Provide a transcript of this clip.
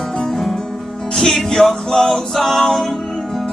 Keep your clothes on.